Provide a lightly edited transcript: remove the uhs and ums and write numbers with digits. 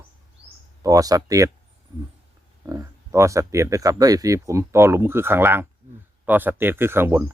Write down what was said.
ต่อ stage ต่อ stage นะครับด้วยที่ผมต่อหลุมคือข้างล่าง ต่อ stage คือข้างบน